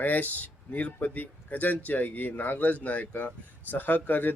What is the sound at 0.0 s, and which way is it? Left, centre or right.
Speech, left.